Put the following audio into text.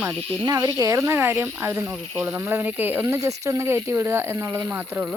മതി. പിന്നെ അവർ കയറുന്ന കാര്യം അവർ നോക്കിക്കോളും. നമ്മളവനെ ഒന്ന് ജസ്റ്റ് ഒന്ന് കയറ്റി വിടുക എന്നുള്ളത് മാത്രമേ ഉള്ളൂ.